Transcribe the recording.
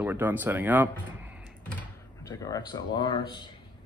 We're done setting up. Take our XLRs.